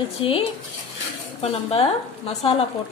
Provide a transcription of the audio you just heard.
இப்போ நம்ம மசாலா போட்டு.